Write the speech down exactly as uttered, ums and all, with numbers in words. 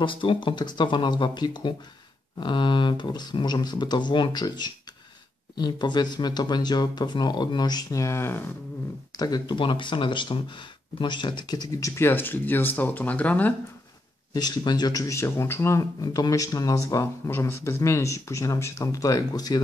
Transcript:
Prostu kontekstowa nazwa pliku, po prostu możemy sobie to włączyć i powiedzmy to będzie pewno odnośnie, tak jak tu było napisane zresztą, odnośnie etykiety G P S, czyli gdzie zostało to nagrane. Jeśli będzie oczywiście włączona domyślna nazwa, możemy sobie zmienić i później nam się tam dodaje głos jeden.